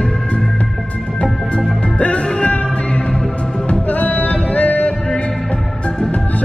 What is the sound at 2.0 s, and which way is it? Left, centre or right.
Music, left.